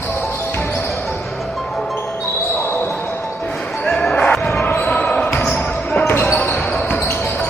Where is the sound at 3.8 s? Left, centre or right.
Centre.